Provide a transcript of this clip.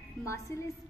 Muscle is